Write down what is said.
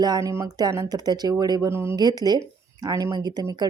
आणि मग त्यानंतर त्याचे वडे बनवून घेतले. आणि मग इथं मी.